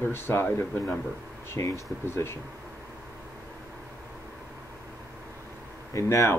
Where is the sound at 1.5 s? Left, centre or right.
Left.